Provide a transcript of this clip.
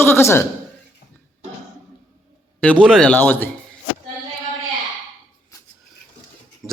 का कसं ते बोल, याला आवाज दे.